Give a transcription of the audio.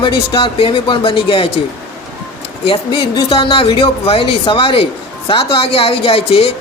Star પ્રેમી પણ બની ગયા છે. એસબી હિન્દુસ્તાનના વિડીયો વહેલી સવારે 7 વાગે આવી જાય છે.